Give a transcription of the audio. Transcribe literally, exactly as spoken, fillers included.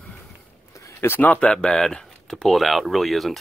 It's not that bad to pull it out, it really isn't.